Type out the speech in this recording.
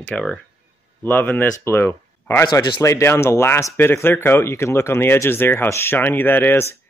Cover. Loving this blue. All right, so I just laid down the last bit of clear coat. You can look on the edges there how shiny that is.